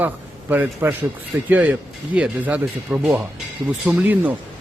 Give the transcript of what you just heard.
Перед першою статтею є, де згадується про Бога. Тому сумлінно.